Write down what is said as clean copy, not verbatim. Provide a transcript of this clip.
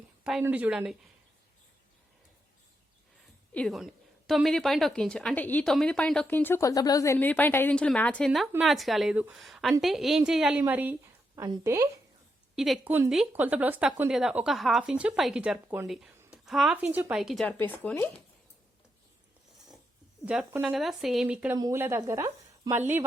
పైనుండి చూడండి, ఇదిగోండి 9.1 ఇంచు. అంటే ఈ 9.1 ఇంచు కొలత బ్లౌజ్ 8.5 ఇంచులు మ్యాచ్ అయిందా? మ్యాచ్ కాలేదు. అంటే ఏం చేయాలి మరి? అంటే ఇది ఎక్కువ ఉంది, కొలత బ్లౌజ్ తక్కువ ఉంది కదా, ఒక హాఫ్ ఇంచు పైకి జరుపుకోండి. హాఫ్ ఇంచు పైకి జరుపుకున్నాం కదా, సేమ్ ఇక్కడ మూల దగ్గర మళ్ళీ.